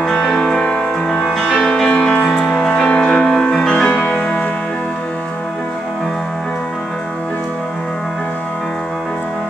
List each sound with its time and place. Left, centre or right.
0.0 s music: centre